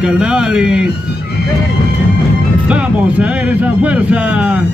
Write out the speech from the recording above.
Carnavales. Vamos a ver esa fuerza.